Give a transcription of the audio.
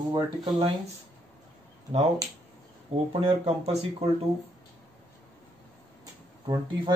Two vertical lines. Now open your compass equal to 25.